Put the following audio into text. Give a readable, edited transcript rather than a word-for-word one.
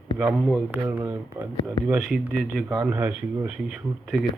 গ্রাম্য মানে আদিবাসীদের যে গান হয় সেগুলো সেই সুর থেকে।